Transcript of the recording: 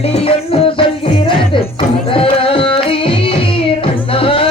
ஒன்று சொல்கிறது, பதறாதீர்.